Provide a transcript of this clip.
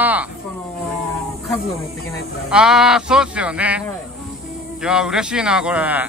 その数を持っていけないって。ああ、そうっすよね。はい。いや、嬉しいな、これ。